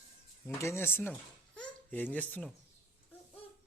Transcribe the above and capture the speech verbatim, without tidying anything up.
ఇంకేం చేస్తున్నావు? ఏం చేస్తున్నావు?